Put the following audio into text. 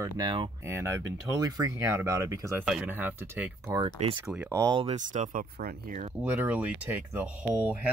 now, and I've been totally freaking out about it because I thought you're gonna have to take apart basically all this stuff up front here, literally take the whole